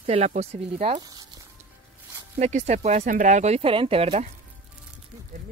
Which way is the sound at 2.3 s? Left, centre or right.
Right.